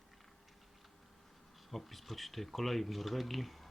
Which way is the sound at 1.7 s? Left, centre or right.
Centre.